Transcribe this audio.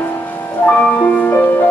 (no speech)